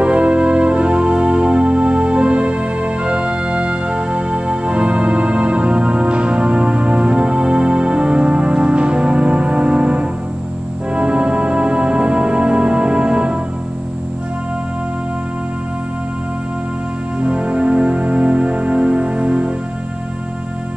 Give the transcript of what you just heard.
(no speech)